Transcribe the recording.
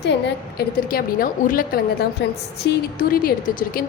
என்ன எடுத்திருக்கேன் அப்படின்னா உருளைக்கிழங்கு தான் ஃப்ரெண்ட்ஸ். சீவி துருவி எடுத்து வச்சுருக்கேன்.